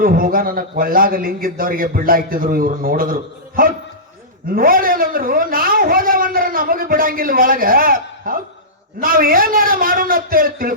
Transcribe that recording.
ಹೋಗ ನನ್ನ ಕೊಳ್ಳಾಗ ಲಿಂಗಿದ್ದವರಿಗೆ ಬಿಡ್ಲಾಯ್ತಿದ್ರು. ಇವ್ರು ನೋಡಿದ್ರು. ಹೌದ್. ನೋಡಿ ಏನಂದ್ರು, ನಾವು ಹೋದೇವಂದ್ರ ನಮಗೆ ಬಿಡಂಗಿಲ್ಲ ಒಳಗ. ಹೌದ್. ನಾವ್ ಏನಾರ ಮಾಡೋಣ ಅಂತ ಹೇಳಿ.